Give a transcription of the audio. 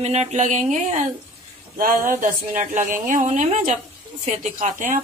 Minute लगेंगे या ज़्यादा 10 मिनट लगेंगे होने में, जब फिर दिखाते हैं।